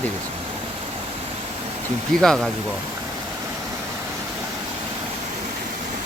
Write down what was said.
되겠습니다. 지금 비가 와가지고.